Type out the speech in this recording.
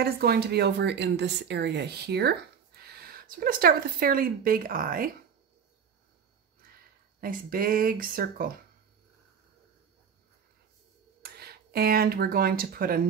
That is going to be over in this area here. So we're going to start with a fairly big eye. Nice big circle. And we're going to put a